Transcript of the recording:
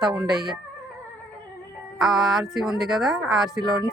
ఉండేవి. ఆ ఆర్సీ ఉంది కదా, ఆర్సీలో.